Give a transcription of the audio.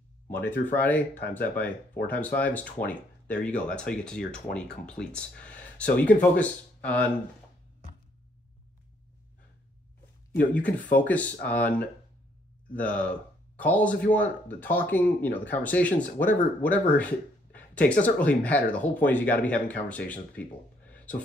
Monday through Friday, times that by 4 times 5 is 20. There you go. That's how you get to your 20 completes. So you can focus on, you can focus on the calls if you want, the talking, the conversations, whatever it takes. Doesn't really matter. The whole point is you got to be having conversations with people. So